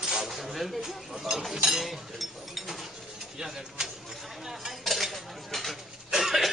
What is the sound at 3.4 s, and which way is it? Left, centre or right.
Speech, centre.